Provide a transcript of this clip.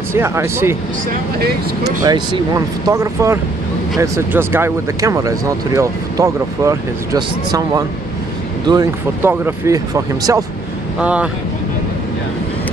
Yeah, I see one photographer. It's just guy with the camera. It's not real photographer. It's just someone doing photography for himself.